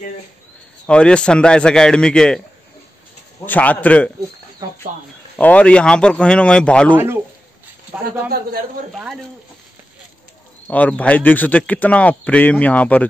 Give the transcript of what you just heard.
और ये sunrise academy के छात्र, और यहाँ पर कहीं ना कहीं भालू। और भाई देख सकते हैं कितना प्रेम यहाँ पर।